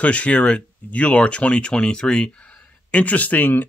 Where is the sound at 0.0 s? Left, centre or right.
Left.